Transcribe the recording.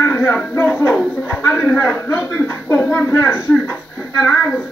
I didn't have no clothes. I didn't have nothing but one pair of shoes. And I was